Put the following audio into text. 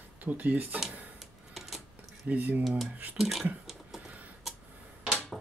Тут есть резиновая штучка.